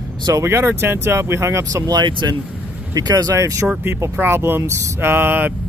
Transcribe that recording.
So we got our tent up, we hung up some lights, and because I have short people problems,